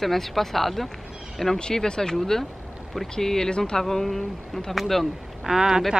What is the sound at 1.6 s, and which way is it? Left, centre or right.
Speech, left.